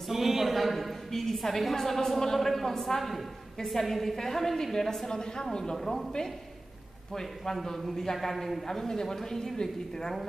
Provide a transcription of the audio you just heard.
Eso es muy importante. Y saber que nosotros somos los responsables. Que si alguien dice, déjame el libro, ahora se lo dejamos y lo rompe, pues cuando diga Carmen, a ver, me devuelves el libro y te dan una